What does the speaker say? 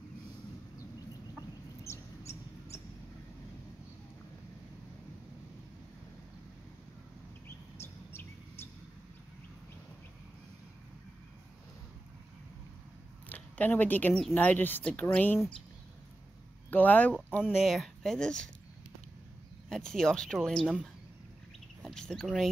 Don't know whether you can notice the green glow on their feathers. That's the Austral in them. That's the green.